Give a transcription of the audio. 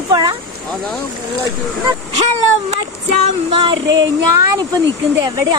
Hello മച്ചാമാരെ, ഞാനിപ്പോ നിൽക്കുന്നത് എവിടെയാ?